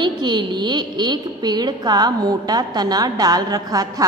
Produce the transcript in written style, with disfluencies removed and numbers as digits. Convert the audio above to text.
के लिए एक पेड़ का मोटा तना डाल रखा था।